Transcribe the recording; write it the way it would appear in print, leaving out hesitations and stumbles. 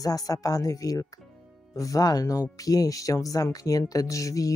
Zasapany wilk walnął pięścią w zamknięte drzwi.